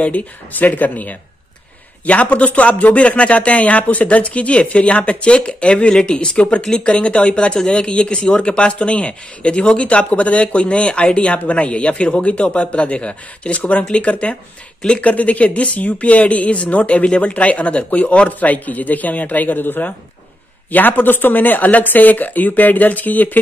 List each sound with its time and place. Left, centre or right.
0.5 s speech: left
20.7 s speech: left